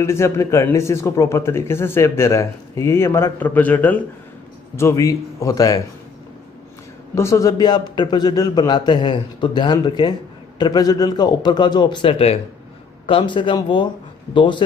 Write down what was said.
से अपनी करनी से इसको प्रॉपर तरीके से शेप दे रहा है। यही हमारा ट्रेपेजॉइडल जो वी होता है। दोस्तों जब भी आप ट्रेपेजॉइडल बनाते हैं तो ध्यान रखें, ट्रेपेजॉइडल का ऊपर का जो ऑफसेट है कम से कम वो 2 से